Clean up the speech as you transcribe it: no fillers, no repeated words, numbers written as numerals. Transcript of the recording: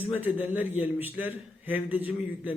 Hizmet edenler gelmişler, hevdecimi.